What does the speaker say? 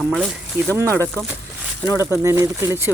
നമ്മൾ ഇതും നടക്കും, അതിനോടൊപ്പം തന്നെ ഇത് കിളിച്ച്.